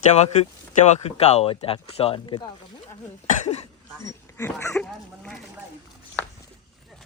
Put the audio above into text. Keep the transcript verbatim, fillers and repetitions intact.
จะว่าคือจะว่าคือเก่าจากสอนก็ เก่ากับมึงอะเฮ้ย มันมาตั้งได้